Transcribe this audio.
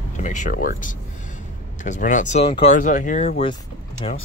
to make sure it works. Because we're not selling cars out here with, you know,